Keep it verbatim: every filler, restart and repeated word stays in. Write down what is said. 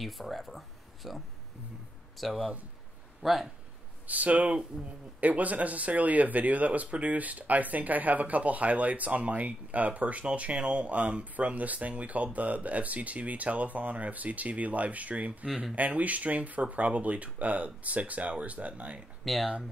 Forever. So, mm-hmm. So uh, Ryan. So it wasn't necessarily a video that was produced. I think I have a couple highlights on my uh, personal channel um, from this thing we called the, the F C T V Telethon or F C T V live stream. Mm-hmm. And we streamed for probably uh, six hours that night. Yeah.